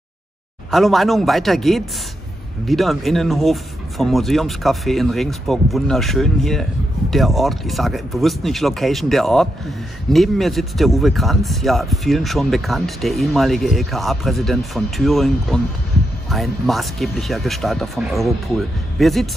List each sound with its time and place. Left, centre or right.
0.7 s speech: centre